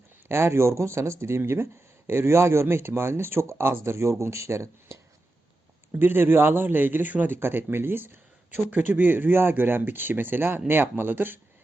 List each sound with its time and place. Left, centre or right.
0.3 s speech: right
6.0 s speech: right
7.3 s speech: right